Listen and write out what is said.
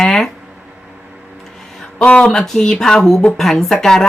โอมอคีพาหูบุพผังสการะ